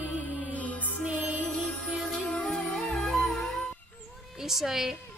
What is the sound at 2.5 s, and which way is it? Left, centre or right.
Music, centre.